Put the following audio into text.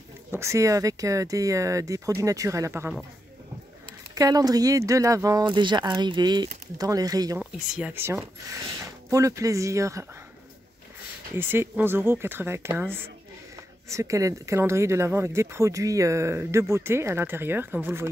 Donc c'est avec des produits naturels apparemment. Calendrier de l'Avent déjà arrivé dans les rayons ici à Action pour le plaisir. Et c'est 11,95 €. Ce calendrier de l'Avent avec des produits de beauté à l'intérieur, comme vous le voyez.